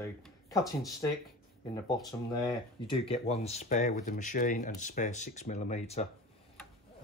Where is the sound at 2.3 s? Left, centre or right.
Centre.